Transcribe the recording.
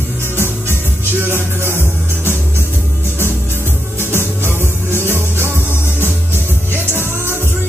Should I cry? When you're gone, yet I dream.